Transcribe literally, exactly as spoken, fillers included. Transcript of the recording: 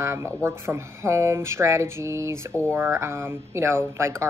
Um, work from home strategies, or, um, you know, like our